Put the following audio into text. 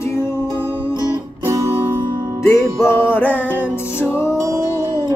You, they bought and sold.